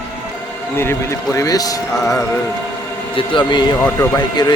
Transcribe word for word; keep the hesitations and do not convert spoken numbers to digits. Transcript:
নিরিবিলি পরিবেশ। আর যেহেতু আমি অটো বাইকে।